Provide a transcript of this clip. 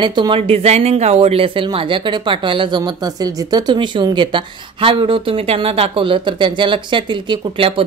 आणि तुम्हाला डिझायनिंग आवडले असेल, माझ्याकडे पाठवायला जमत नसेल, जिथं तुम्ही शिवून घेता हा व्हिडिओ तुम्ही त्यांना दाखवलं तर त्यांच्या लक्षात येईल की कुठल्या.